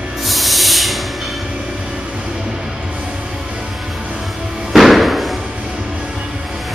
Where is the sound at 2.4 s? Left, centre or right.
Right.